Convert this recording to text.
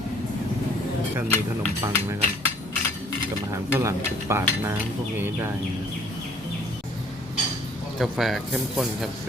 กันมีขนมปังนะครับ กับอาหารฝรั่งคือปาดน้ำพวกนี้ได้นะ กาแฟเข้มข้นครับ